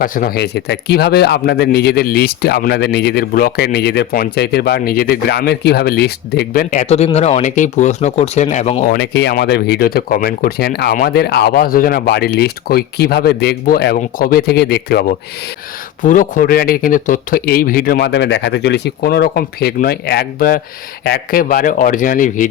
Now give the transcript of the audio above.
প্রকাশনা হয়েছে। তাই কিভাবে আপনাদের নিজেদের লিস্ট, আপনাদের নিজেদের ব্লকের, নিজেদের পঞ্চায়েতের বা নিজেদের গ্রামের কিভাবে লিস্ট দেখবেন, এতদিন ধরে অনেকেই প্রশ্ন করছেন এবং অনেকেই আমাদের ভিডিওতে কমেন্ট করছেন আমাদের আবাস যোজনা বাড়ির লিস্ট কই, কিভাবে দেখব এবং কবে থেকে দেখতে পাবো। পুরো খুঁটিনাটি কিন্তু তথ্য এই ভিডিওর মাধ্যমে দেখাতে চলেছি। কোনো রকম ফেক নয়, একেবারে অরিজিনালি।